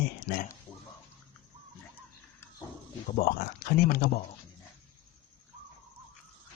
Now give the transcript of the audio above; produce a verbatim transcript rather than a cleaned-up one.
นะกูบอก นะ กูก็บอกอ่ะคราวนี้มันก็บอกนะ